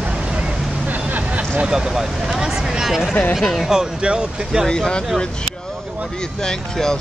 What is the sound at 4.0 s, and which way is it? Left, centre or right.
Speech, right.